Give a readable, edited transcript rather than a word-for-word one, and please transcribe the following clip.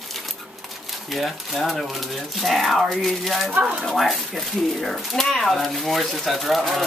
Yeah, now I know what it is. Now, are you the only one that don't have a computer? Now. Not anymore since I dropped mine.